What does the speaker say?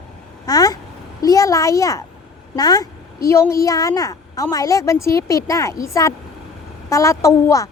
ฮะเรียอะไรอ่ะ นะอียงอียานอ่ะ เอาหมายเลขบัญชีปิดน่ะอีสัตว์ ตะละตัว